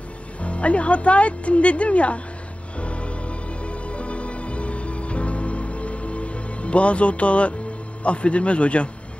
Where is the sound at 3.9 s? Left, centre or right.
Left.